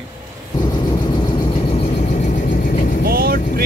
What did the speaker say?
More.